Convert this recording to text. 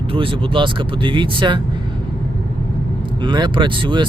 Друзі, будь ласка, подивіться, не працює.